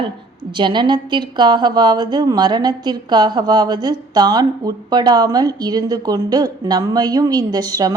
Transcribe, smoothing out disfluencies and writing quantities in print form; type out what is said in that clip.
ஜனனத்திற்காகவாவது மரணத்திற்காகவாவது தான் உட்படாமல் இருந்து கொண்டு நம்மையும் இந்த சிரம.